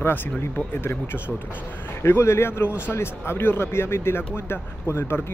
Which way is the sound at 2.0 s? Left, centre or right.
Left.